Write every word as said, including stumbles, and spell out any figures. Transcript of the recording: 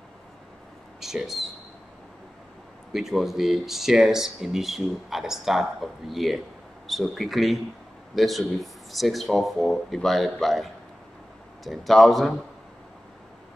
Shares, which was the shares in issue at the start of the year. So quickly, this will be six four four divided by ten thousand.